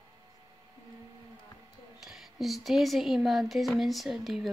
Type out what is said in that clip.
Dus deze iemand, deze mensen die wil.